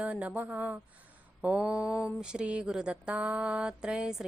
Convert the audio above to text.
नमः. ओम श्री गुरुदत्तात्रय श्री.